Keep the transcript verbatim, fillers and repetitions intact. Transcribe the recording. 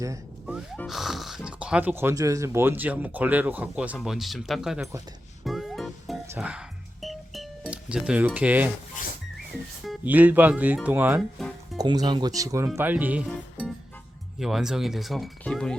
하, 하도 건조해서 먼지 한번 걸레로 갖고 와서 먼지 좀 닦아야 될 것 같아. 자, 어쨌든 이렇게 일 박 이 일 동안 공사한 것 치고는 빨리 이게 완성이 돼서 기분이.